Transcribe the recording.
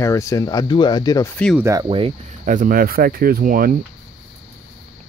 Harrison. I did a few that way. As a matter of fact, here's one.